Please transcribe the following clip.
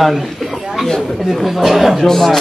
Giovanni.